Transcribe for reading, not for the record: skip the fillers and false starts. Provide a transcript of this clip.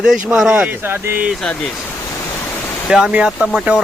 आदेश महाराज. आदेश आदेश. ते आम्ही आता मठावर.